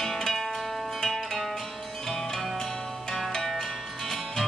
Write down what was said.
(no speech)